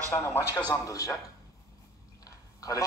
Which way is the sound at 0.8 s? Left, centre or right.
Left.